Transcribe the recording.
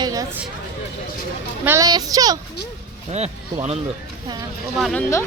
গেছে। মেলায় এসছো? হ্যাঁ, খুব আনন্দ। হ্যাঁ, খুব আনন্দ।